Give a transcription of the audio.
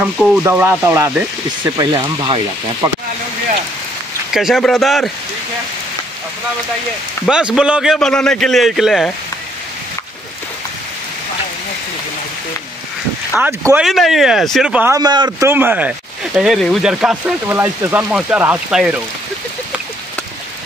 हमको दौड़ा दौड़ा दे, इससे पहले हम भाग जाते हैं। कैसे हैं ब्रदर? ठीक है, अपना बताइए। बस ब्लॉगे बनाने के लिए निकले हैं। आज कोई नहीं है, सिर्फ हम है और तुम है। अरे उजरका सेट वाला स्टेशन मास्टर हंसता ही रहो।